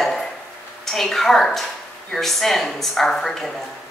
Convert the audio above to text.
Take heart, your sins are forgiven.